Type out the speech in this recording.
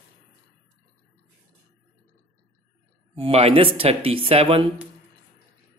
minus 37.